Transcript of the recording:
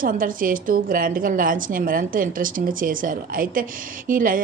సందడి చేస్తూ గ్రాండ్గా లాంచ్ని మరింత ఇంట్రెస్టింగ్గా చేశారు. అయితే ఈ